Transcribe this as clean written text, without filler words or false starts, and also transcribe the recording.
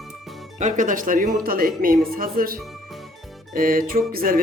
Arkadaşlar, yumurtalı ekmeğimiz hazır. Çok güzel.